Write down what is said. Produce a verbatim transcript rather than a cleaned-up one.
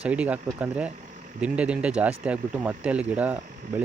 ಸೈಡಿಗೆ ಹಾಕ್ಬೇಕಂದ್ರೆ ದಿಂಡೆ ದಿಂಡೆ ಜಾಸ್ತಿ ಆಗಿಬಿಟ್ಟು ಮತ್ತೆ ಅಲ್ಲಿ ಗಿಡ ಬೆಳೆ.